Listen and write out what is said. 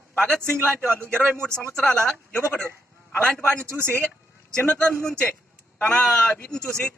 భగత్ సింగ్ లాంటి వాళ్ళు 23 సంవత్సరాల యువకుడు, అలాంటి వాడిని చూసి చిన్నతనం నుంచే తన వీటిని చూసి.